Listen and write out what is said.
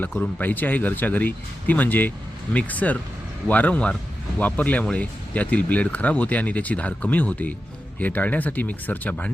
करून पाहायची आहे घरच्या घरी, ती म्हणजे मिक्सर वारंवार वापरल्यामुळे त्यातील ब्लेड खराब होते आणि त्याची धार कमी होते. हे टाळण्यासाठी मिक्सरच्या भांड्यात.